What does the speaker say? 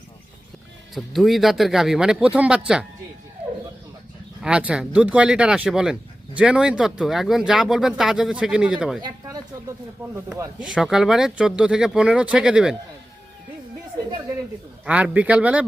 আচ্ছা, দুই দাঁতের গাভী মানে প্রথম বাচ্চা। জি জি, প্রথম বাচ্চা। আচ্ছা, দুধ কয় লিটার আসে বলেন? জেনুইন তথ্য, একদম যা বলবেন তা যাতে ছেঁকে নিয়ে যেতে পারে। একটানে 14 থেকে 15 দেবো আর কি। সকালবেলা 14 থেকে 15 ছেঁকে দিবেন। হ্যাঁ, 20 লিটার গ্যারেন্টি দেবো। আর বিকালবেলায়?